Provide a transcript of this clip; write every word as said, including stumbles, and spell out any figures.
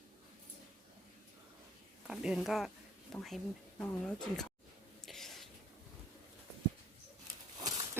ก่อนอื่นก็ต้องให้น้องเรากินข้าว